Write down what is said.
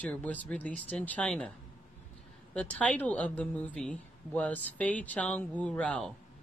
Was released in China. The title of the movie was Fei Chang Wu Rao.